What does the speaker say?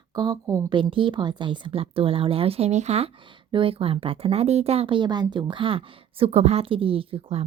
ก็คงเป็นที่พอใจสำหรับตัวเราแล้วใช่ไหมคะ ด้วยความปรารถนาดีจากพยาบาลจุ๋มค่ะ สุขภาพที่ดีคือความ